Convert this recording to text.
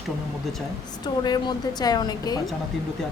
স্টোনের মধ্যে চায়। স্টোনের মধ্যে চায় অনেকেই। 5 আনা 3 রতি।